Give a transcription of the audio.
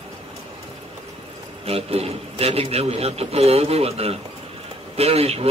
Got the netting that we have to pull over when the berries